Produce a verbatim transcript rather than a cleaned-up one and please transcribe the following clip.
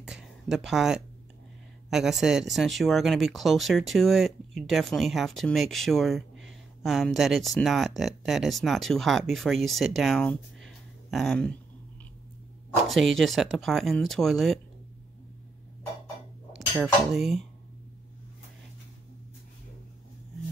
The pot, like I said, since you are gonna be closer to it, you definitely have to make sure, um, that it's not that, that it's not too hot before you sit down. Um, so you just set the pot in the toilet carefully.